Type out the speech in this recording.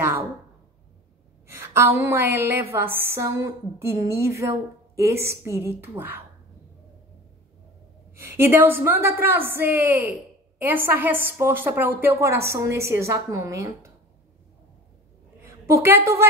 A uma elevação de nível espiritual. E Deus manda trazer essa resposta para o teu coração nesse exato momento. Porque tu vai